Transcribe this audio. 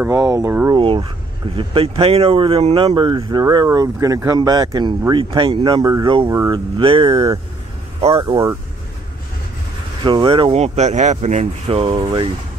Of all the rules, because if they paint over them numbers, the railroad's going to come back and repaint numbers over their artwork. So they don't want that happening, so they